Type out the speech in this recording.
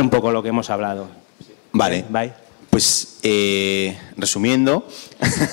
Un poco lo que hemos hablado. Vale. Bye. Pues resumiendo.